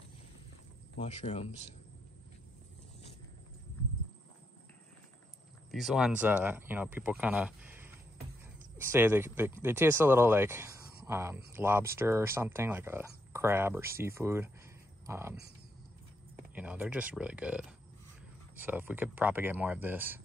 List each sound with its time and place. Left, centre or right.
0.9 s speech: centre
5.7 s speech: centre
16.5 s speech: centre